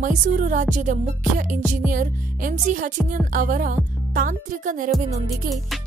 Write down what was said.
ಮೈಸೂರು ರಾಜ್ಯದ ಮುಖ್ಯ engineer MC ಹಚಿನ್ಯನ್ ಅವರ ತಾಂತ್ರಿಕ ನೆರವಿನೊಂದಿಗೆ.